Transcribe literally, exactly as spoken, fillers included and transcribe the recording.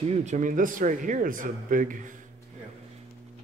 Huge. I mean, this right here is a big. Yeah.